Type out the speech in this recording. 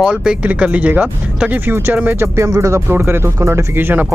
All पे click कर लीजिएगा, ताकि फ्यूचर में जब भी हम वीडियो अपलोड करें तो उसका नोटिफिकेशन आपको।